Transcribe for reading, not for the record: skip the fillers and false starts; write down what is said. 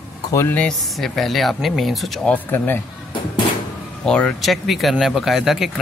खोलने से पहले आपने main switch off करना है और चेक भी करना है बाकायदा कि।